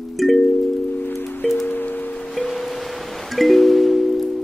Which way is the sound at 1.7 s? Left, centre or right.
Left.